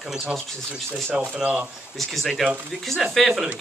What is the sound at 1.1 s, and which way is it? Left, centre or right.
Speech, right.